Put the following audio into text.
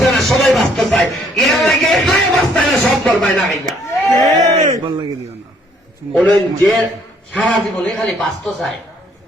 না, সবাই বাঁচতে চায়, এর লাগে একলাই বাঁচতে না, সব করবাই না খাইয়া। বললেন যে সারা জীবনে খালি বাঁচতে চায়।